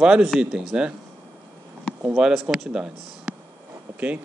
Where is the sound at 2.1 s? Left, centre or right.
Centre.